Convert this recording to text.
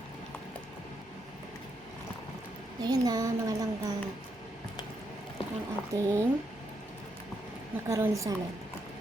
Ayan na mga langga ang ating macaroni salad.